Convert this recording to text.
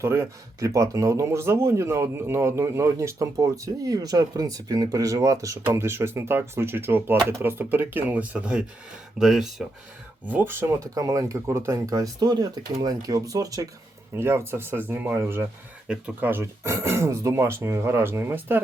Кліпати на одному ж заводі, на одній штамповці, і вже, в принципі, не переживати, що там десь щось не так, в случае чого плати просто перекинулися, да і все. В общем, така маленька коротенька історія, такий маленький обзорчик. Я це все знімаю вже, як то кажуть, з домашньої гаражної майстерні.